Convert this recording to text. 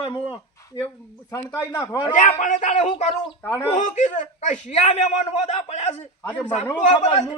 હું એ સણકાઈ નાખવાનો. અલ્યા પણ તારે હું કરું? તાણે? હું કીધું કે શિયા મહેમાન મોદા પડ્યા છે. એમ આજે મને ખબર સાચું ખબર. હું.